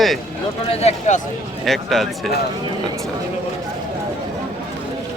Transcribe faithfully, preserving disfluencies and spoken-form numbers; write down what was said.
লোটনে যে একটা আছে। একটা আছে, আচ্ছা।